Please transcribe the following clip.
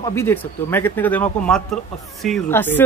अभी देख सकते हो मैं कितने का दे रहा हूँ आपको, मात्र 80 रुपए।